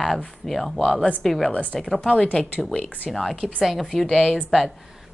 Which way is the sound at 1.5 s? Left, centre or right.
Left.